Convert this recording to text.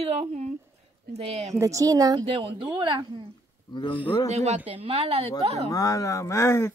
De China. De Honduras. De Honduras, de Guatemala, de Guatemala, todo. México.